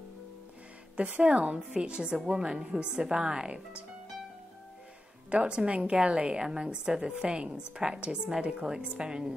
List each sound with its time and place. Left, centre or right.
0.9 s a woman's voice: right
5.3 s a woman's voice: right